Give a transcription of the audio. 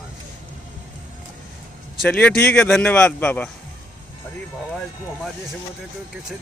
चलिए ठीक है, धन्यवाद बाबा। अरे बाबा, इसको हमारे जैसे होते तो किसी।